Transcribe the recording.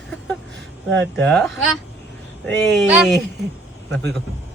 ടാറ്റാ. വാ. ഏയ്. എന്നാ പോയിക്കോ.